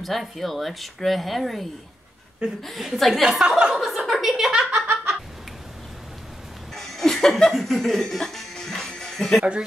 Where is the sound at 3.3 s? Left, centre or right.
Centre.